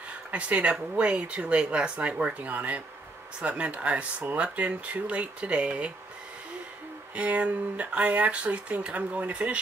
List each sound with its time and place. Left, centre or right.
0.3 s speech: right
7.2 s speech: right